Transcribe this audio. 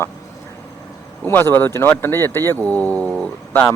ဥပမာဆိုပါတော့ကျွန်တော်ကတနေ့တရက်ကိုတာ။